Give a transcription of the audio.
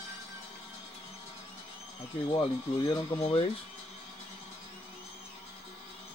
Aquí igual incluyeron, como veis,